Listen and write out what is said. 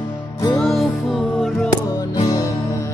Kuphurno.